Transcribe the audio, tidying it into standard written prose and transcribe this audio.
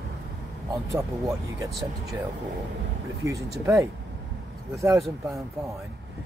On top of what you get sent to jail for refusing to pay. The £1,000 fine.